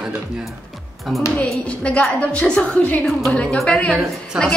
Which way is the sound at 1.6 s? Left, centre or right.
Centre.